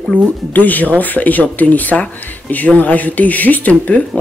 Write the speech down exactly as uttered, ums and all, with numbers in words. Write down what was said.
Clou de girofle et j'ai obtenu ça. Je vais en rajouter juste un peu.